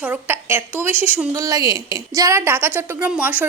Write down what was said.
সড়কটা এত বেশি সুন্দর লাগে। যারা ঢাকা চট্টগ্রাম মহাসড়ক।